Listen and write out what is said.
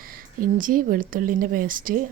ഇഞ്ചി വെളുത്തുള്ളിന്റെ പേസ്റ്റ്.